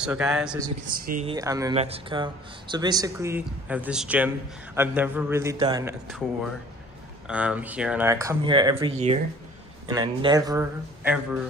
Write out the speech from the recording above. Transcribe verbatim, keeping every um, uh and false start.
So guys, as you can see, I'm in Mexico. So basically, I have this gym. I've never really done a tour um, here, and I come here every year, and I never, ever.